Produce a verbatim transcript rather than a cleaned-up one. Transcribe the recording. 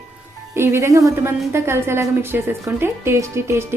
ఈ విధంగా మొత్తం అంతా కలిసేలాగా మిక్స్ చేసేసుకుంటే టేస్టీ టేస్టీ.